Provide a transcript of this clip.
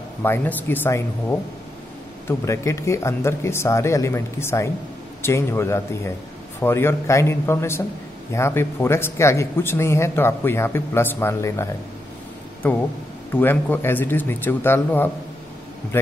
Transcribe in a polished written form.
Minus की sign हो तो ब्रैकेट के अंदर के सारे एलिमेंट की साइन चेंज हो जाती है। For your kind information, यहाँ पे 4x के आगे कुछ नहीं है तो आपको यहाँ पे प्लस मान लेना है। तो 2m को as it is नीचे उतार लो आप।